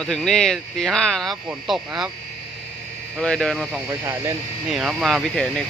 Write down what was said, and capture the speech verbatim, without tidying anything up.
มาถึงนี่ตีห้านะครับฝนตกนะครับ ก็เลยเดินมาส่องไฟฉายเล่นนี่ครับ มาพิเถนอีก